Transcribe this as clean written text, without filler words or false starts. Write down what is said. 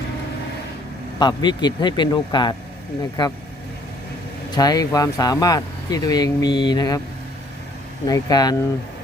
ปรับวิกฤตให้เป็นโอกาสนะครับ ใช้ความสามารถที่ตัวเองมีนะครับ ในการ